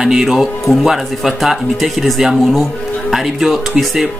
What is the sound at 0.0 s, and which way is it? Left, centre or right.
Speech, centre.